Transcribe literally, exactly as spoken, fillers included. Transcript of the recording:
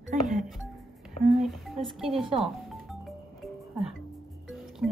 はいはい。はい。これ好きでしょ。ほら。好きな。